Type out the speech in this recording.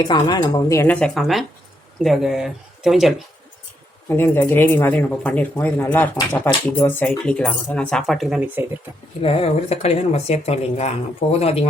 சேர்க்காம நம்ம வந்து எண்ணெய் சேர்க்காம இந்த துவைஞ்சல் வந்து இந்த கிரேவி மாதிரி நம்ம பண்ணியிருக்கோம். இது நல்லாயிருக்கும். சப்பாத்தி, தோசை, இட்லிக்கெலாம் கூட. நான் சாப்பாட்டுக்கு தான் மிக்ஸ் செய்திருக்கேன். இல்லை ஒரு தக்காளி தான் நம்ம சேர்த்தோம் இல்லைங்களா, போதும் அதிகமாக.